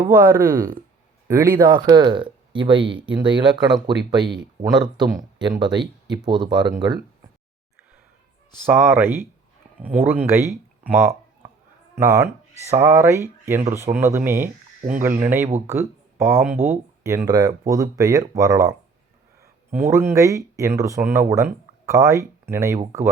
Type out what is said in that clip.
எவ்வாறு எளிதாக இவை இந்த இலக்கண குறிப்பை உணர்த்தும் என்பதை இப்போது பாருங்கள். சாரை, முருங்கை, மா. நான் சாரை என்று சொன்னதுமே உங்கள் நினைவுக்கு பாம்பு என்ற பொதுப்பெயர் வரலாம். முருங்கை என்று சொன்னவுடன் காய் நினைவுக்கு.